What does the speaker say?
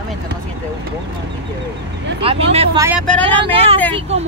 No siente un poco, no siente. A mí me falla, pero la mente. Así como.